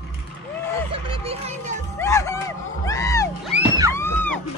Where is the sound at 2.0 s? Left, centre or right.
Centre.